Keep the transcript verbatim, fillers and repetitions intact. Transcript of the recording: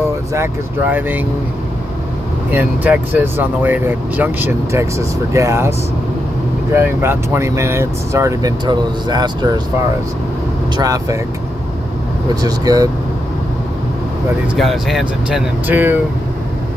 Zach is driving in Texas on the way to Junction, Texas for gas. Been driving about twenty minutes. It's already been total disaster as far as traffic, which is good. But he's got his hands at ten and two.